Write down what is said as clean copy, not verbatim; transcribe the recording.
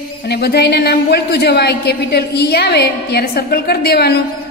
અને બધાયના નામ બોલતું જવાય. કેપિટલ ઈ આવે ત્યારે સર્કલ કરી દેવાનું.